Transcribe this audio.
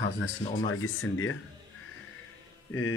Haznesine onlar gitsin diye.